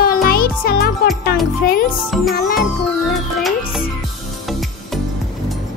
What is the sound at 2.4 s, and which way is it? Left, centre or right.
Music, left.